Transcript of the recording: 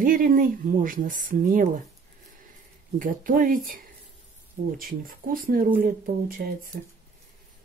Проверенный, можно смело готовить. Очень вкусный рулет получается.